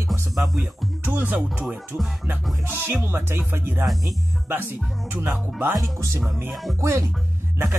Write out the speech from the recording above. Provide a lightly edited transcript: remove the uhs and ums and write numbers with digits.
Kwa sababu ya kutunza utu wetu na kuheshimu mataifa jirani, basi tunakubali kusimamia ukweli na.